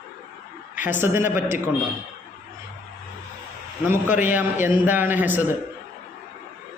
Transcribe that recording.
ഹസദിനെ പറ്റിക്കൊണ്ടാണ്. നമുക്കറിയാം എന്താണ് ഹസദ്.